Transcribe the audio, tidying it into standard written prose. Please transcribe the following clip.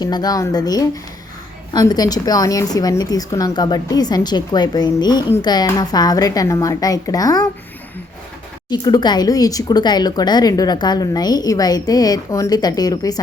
చిన్నగా ఉంది అది, అందుకని చెప్పి ఆనియన్స్ ఇవన్నీ తీసుకున్నాం కాబట్టి సంచి ఎక్కువైపోయింది. ఇంకా నా ఫేవరెట్ అన్నమాట ఇక్కడ చిక్కుడుకాయలు. ఈ చిక్కుడుకాయలు కూడా రెండు రకాలు ఉన్నాయి. ఇవైతే ఓన్లీ 30 రూపీస్.